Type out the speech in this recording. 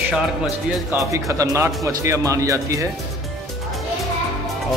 Shark मछली है, काफ़ी खतरनाक मछलियाँ मानी जाती है।